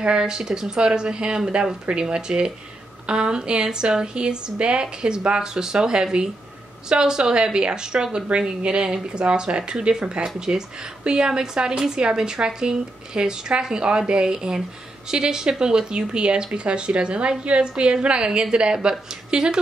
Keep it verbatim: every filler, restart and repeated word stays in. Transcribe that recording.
Her, she took some photos of him, but that was pretty much it. Um, and so he is back. His box was so heavy. So, so heavy. I struggled bringing it in because I also had two different packages. But yeah, I'm excited. He's here. I've been tracking his tracking all day, and she did ship him with U P S because she doesn't like U S P S. We're not gonna get into that, but she sent the